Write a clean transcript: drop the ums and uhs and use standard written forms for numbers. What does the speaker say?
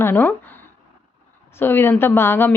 So ఇదంతా బాగా.